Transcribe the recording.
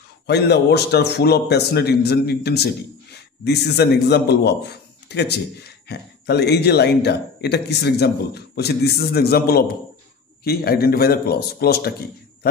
While the words are full of passionate intensity, this is an example of, ঠিক আছে? হ্যাঁ, তাহলে এই যে লাইনটা, এটা কিসের এক্সাম্পল বলছে? This is an example of কি? Identify the clause. ক্লজটা কি?